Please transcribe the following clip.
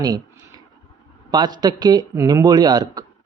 आणि 5% निंबोळी अर्क.